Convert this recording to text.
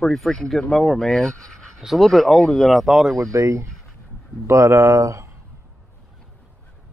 Pretty freaking good mower, man. It's a little bit older than I thought it would be, but.